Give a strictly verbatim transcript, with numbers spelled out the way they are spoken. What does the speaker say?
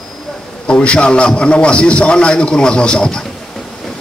Oo insha Allah anna waa sii soconnaa, idinkuna waa soo socotaa.